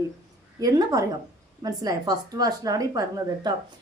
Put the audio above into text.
എന്ന് പറയാം. മനസ്സിലായോ? ഫസ്റ്റ് വാഷിലാണ് ഈ പറഞ്ഞത് കേട്ടോ.